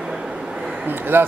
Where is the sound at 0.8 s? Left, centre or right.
Right.